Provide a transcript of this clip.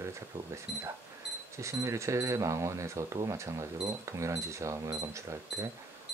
살펴보겠습니다. 70mm 최대 망원에서도 마찬가지로 동일한 지점을 검출할 때.